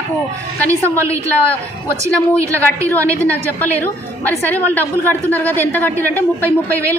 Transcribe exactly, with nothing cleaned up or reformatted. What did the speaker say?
నాకు కనీసం వాళ్ళు ఇట్లా వచ్చినాము, ఇట్లా కట్టిరు అనేది నాకు చెప్పలేరు. మరి సరే, వాళ్ళు డబ్బులు కడుతున్నారు కదా, ఎంత కట్టిరు అంటే ముప్పై ముప్పై వేలు.